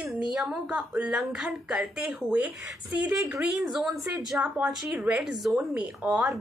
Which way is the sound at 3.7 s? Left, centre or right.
Centre.